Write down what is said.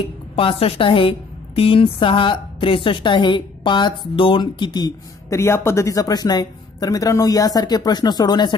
65 आहे, 3 6 63 आहे, 5 2 किती? तर या पद्धतीचा प्रश्न आहे. तर मित्रांनो, यासारखे प्रश्न सोडवण्यासाठी.